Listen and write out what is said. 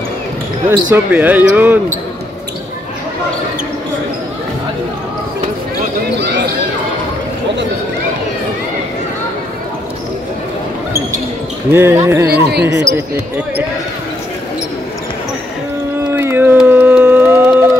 Ayun, Sophie, ayun. Yeah. To you.